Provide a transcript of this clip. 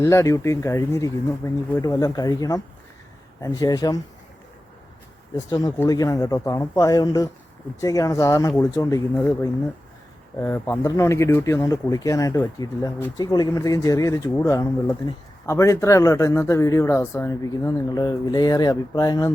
എല്ലാ ഡ്യൂട്ടിയും കഴിഞ്ഞിരിക്കുന്നു. അപ്പം ഇനി പോയിട്ട് വല്ലതും കഴിക്കണം. അതിന് ശേഷം ജസ്റ്റ് ഒന്ന് കുളിക്കണം കേട്ടോ. തണുപ്പായതുകൊണ്ട് ഉച്ചയ്ക്കാണ് സാധാരണ കുളിച്ചുകൊണ്ടിരിക്കുന്നത്. അപ്പോൾ ഇന്ന് 12 മണിക്ക് ഡ്യൂട്ടി വന്നുകൊണ്ട് കുളിക്കാനായിട്ട് പറ്റിയിട്ടില്ല. ഉച്ചയ്ക്ക് കുളിക്കുമ്പോഴത്തേക്കും ചെറിയൊരു ചൂട് കാണും വെള്ളത്തിന്. അപ്പോഴിത്രയേ ഉള്ളൂ കേട്ടോ. ഇന്നത്തെ വീഡിയോ ഇവിടെ അവസാനിപ്പിക്കുന്നു. നിങ്ങളുടെ വിലയേറിയ അഭിപ്രായങ്ങളും.